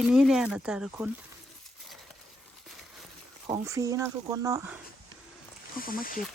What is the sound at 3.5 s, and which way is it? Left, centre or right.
Speech, centre.